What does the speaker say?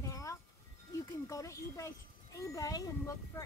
Out. You can go to eBay and look for